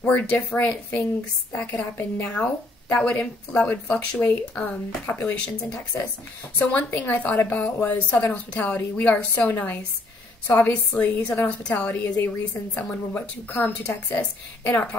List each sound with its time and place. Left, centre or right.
0.0 s a woman's voice: centre